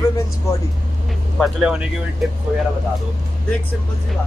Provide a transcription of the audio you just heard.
Women's body. पतले होने की कोई टिप्स वगैरह बता दो। देख सिंपल सी बात।